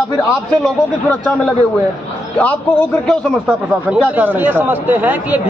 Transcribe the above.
फिर आपसे लोगों की सुरक्षा में लगे हुए हैं, आपको उग्र क्यों समझता है प्रशासन, क्या कारण है? ये समझते हैं कि ये।